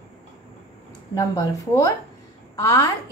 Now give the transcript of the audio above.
Number 4, R.